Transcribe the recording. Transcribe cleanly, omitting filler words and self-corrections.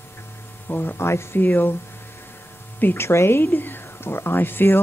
Or I feel betrayed, or I feel